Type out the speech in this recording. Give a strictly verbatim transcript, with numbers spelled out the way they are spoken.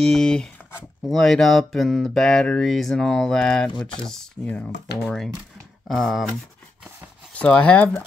Light up and the batteries and all that, which is, you know, boring. Um, so I have